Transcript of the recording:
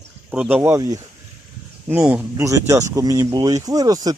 Продавав їх. Ну, дуже тяжко мені було їх виростити.